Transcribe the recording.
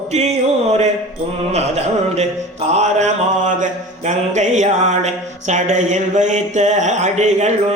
ஒற்றியூரே உம்மதன்று காரமாக கங்கையாளை சடையில் வைத்த அடிகள்.